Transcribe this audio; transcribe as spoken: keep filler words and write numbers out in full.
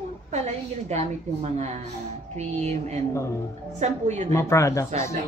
Pala yung ginagamit yung mga cream and Oo. Saan po yun? Mga products. Product.